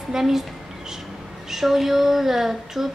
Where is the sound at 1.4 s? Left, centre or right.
Centre.